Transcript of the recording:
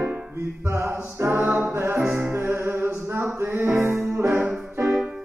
We passed our best, there's nothing left.